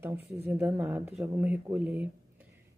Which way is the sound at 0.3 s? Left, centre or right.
Centre.